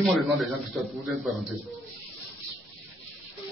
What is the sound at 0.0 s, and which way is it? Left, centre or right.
A man's voice, centre.